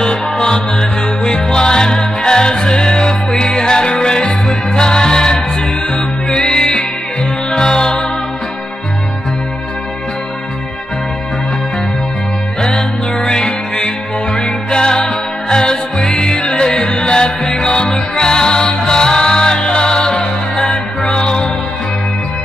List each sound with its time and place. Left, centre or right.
0.0 s music: centre
6.3 s music: left
7.7 s music: centre
13.3 s music: centre